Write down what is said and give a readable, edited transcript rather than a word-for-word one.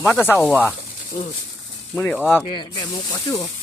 มาแต่เช้าว่ะ มื้อนี้ออก ได้หมกปลาซิว